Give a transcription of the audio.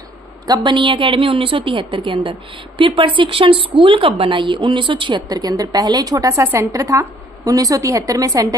कब बनी है एकेडमी? 1973 के अंदर। फिर प्रशिक्षण स्कूल कब बना ये? 1976 के अंदर। पहले छोटा सा सेंटर था, 1973 में सेंटर।